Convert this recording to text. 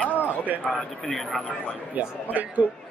Ah, okay. Depending on how they're playing. Yeah. Okay, cool.